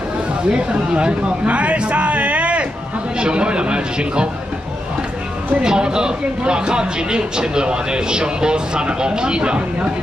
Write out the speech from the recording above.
来三个，上尾两个1000块。头套外口一两穿落偌济，上无35起跳。